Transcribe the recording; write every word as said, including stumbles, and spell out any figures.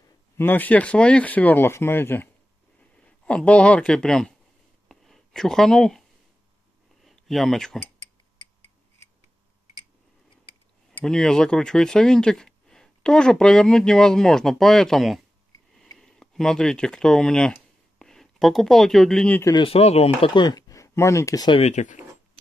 На всех своих сверлах, смотрите, вот болгаркой прям чуханул ямочку. В нее закручивается винтик. Тоже провернуть невозможно, поэтому смотрите, кто у меня покупал эти удлинители, сразу вам такой маленький советик.